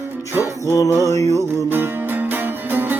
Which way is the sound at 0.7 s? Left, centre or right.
Left.